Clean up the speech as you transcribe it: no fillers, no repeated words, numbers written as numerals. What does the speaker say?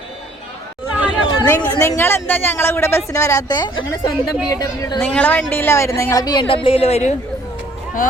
നിങ്ങളെന്താ ഞങ്ങളെ കൂടെ ബസ്സിന് വരാത്തെ? ഞങ്ങള് സ്വന്തം BMW. നിങ്ങളെ വണ്ടിയിലാ വരുന്നത്. നിങ്ങളെ BMW-യിൽ വരൂ.